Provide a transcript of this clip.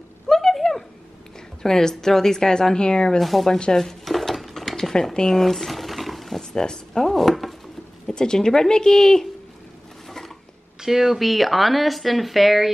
Look at him. So we're gonna just throw these guys on here with a whole bunch of different things. What's this? Oh, it's a gingerbread Mickey. To be honest and fair,